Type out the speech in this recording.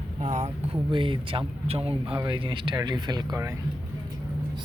খুবই জাঁকজমকভাবে এই জিনিসটা রিভিল করে।